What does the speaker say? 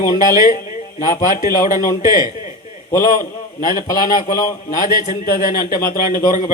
ఉండాలి. నా పార్టీలో ఎవడన్నా ఉంటే కులం నాది ఫలానా కులం నాదే చెందుతుంది అని అంటే మాత్రం ఆయన దూరంగా.